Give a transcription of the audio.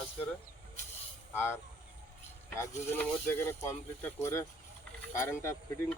আজকে আর এক দুদিনের মধ্যে এখানে কমপ্লিটটা করে কারেন্টটা ফিটিং।